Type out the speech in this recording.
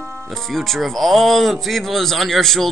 The future of all the people is on your shoulders.